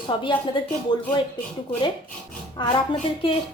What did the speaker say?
সবই আপনাদেরকে বলবো একটু একটু করে। আর আপনাদেরকে